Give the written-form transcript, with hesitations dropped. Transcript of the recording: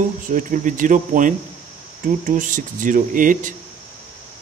So it will be 0.22608.